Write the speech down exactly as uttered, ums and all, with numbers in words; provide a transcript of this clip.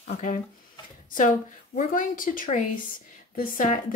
Okay, so we're going to trace the side.